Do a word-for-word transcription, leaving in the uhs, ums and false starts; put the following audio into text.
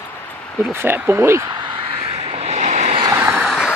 Little fat boy.